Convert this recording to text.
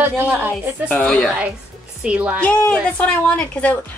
Vanilla ice. It's a sea lice. Sea lice. Yay, that's what I wanted because I.